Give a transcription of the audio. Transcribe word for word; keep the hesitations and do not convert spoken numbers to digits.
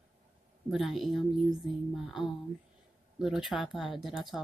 But I am using my um little tripod that I talked.